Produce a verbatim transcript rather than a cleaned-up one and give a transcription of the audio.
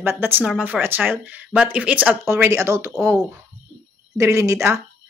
But that's normal for a child. But if it's already adult, oh, they really need a.